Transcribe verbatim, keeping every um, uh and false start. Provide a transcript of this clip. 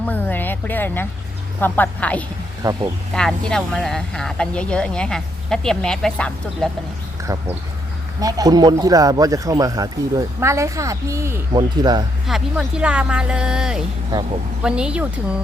มือเนี่ยเขาเรียกอะไรนะ ความปลอดภัย ครับผม การที่เรามาหากันเยอะๆอย่างเงี้ยค่ะ ก็เตรียมแมสไว้สามจุดแล้วตอนนี้ ครับผม แมสกับ คุณมนทิราว่าจะเข้ามาหาพี่ด้วย มาเลยค่ะพี่ มนทิรา ค่ะพี่มนทิรามาเลย ครับผม วันนี้อยู่ถึง